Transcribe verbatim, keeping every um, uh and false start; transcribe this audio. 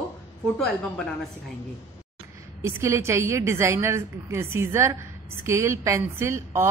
Photo album बनाना सिखाएंगे। इसके लिए चाहिए designer scissor, scale, pencil और।